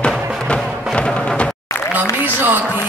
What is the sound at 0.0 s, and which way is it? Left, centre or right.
Music, centre.